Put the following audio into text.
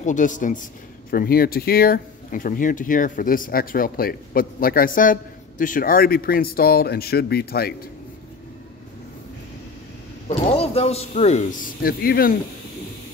Equal distance from here to here and from here to here for this Xrail plate. But like I said, this should already be pre-installed and should be tight. But all of those screws, if even